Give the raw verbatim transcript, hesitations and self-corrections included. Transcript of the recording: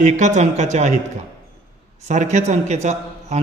एकाच अंकाच्या आहेत का? सारख्याच अंकाचा.